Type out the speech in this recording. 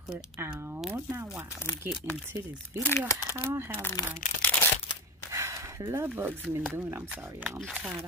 Put out. Now while we get into this video, how have my love bugs been doing? I'm sorry, y'all. I'm tired.